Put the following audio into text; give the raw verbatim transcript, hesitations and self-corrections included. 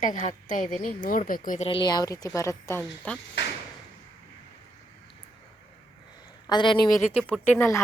ಹಾಕ್ತಾ ಇದ್ದೀನಿ, ನೋಡಬೇಕು ಇದರಲ್ಲಿ ಯಾವ ರೀತಿ ಬರುತ್ತಾ ಅಂತ. ಆದರೆ ನೀವು ಈ ರೀತಿ ಪುಟ್ಟಿನಲ್ಲಿ.